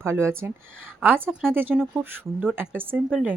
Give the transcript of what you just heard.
ভালো আছেন। আজ আপনাদের জন্য খুব সুন্দর একটা সিম্পল।